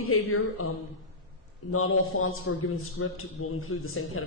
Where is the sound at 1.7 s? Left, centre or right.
Left.